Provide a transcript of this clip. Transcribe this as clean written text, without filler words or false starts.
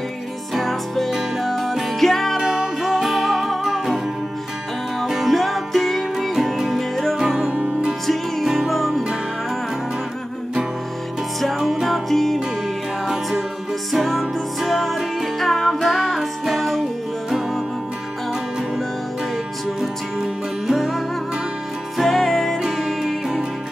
सास फेर्न गाह्रो भो, आउन तिमी मेरो जीवनमा, आउन तिमी आज बसन्त झरी आवाज ल्याउन, आउन एकचोटि मनमा फेरि।